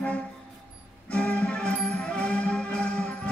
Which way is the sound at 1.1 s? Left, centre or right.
Left.